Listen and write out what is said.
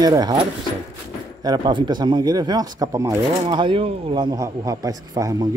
Era errado, pessoal. Era para vir para essa mangueira, veio umas capas maiores, mas aí eu, lá no o rapaz que faz a mangueira.